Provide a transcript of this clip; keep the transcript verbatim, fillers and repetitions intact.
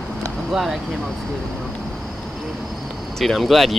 I'm glad I came out skating though. Dude, I'm glad you.